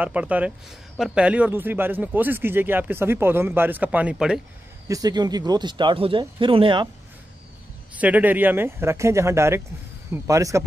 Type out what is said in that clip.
पड़ता रहे। पर पहली और दूसरी बारिश में कोशिश कीजिए कि आपके सभी पौधों में बारिश का पानी पड़े, जिससे कि उनकी ग्रोथ स्टार्ट हो जाए। फिर उन्हें आप शेडेड एरिया में रखें जहां डायरेक्ट बारिश का।